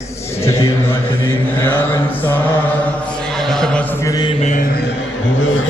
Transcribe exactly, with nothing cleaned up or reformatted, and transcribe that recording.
සිතින් වචනෙන් ක්‍රියාවෙන් සහ අතපසු කිරීමෙන් ඔබ.